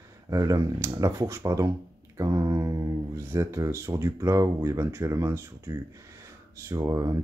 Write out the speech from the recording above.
La fourche, pardon, quand vous êtes sur du plat ou éventuellement sur un